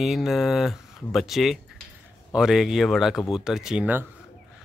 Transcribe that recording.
तीन बच्चे और एक ये बड़ा कबूतर चीना।